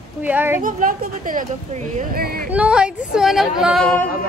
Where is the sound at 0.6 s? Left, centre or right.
Right.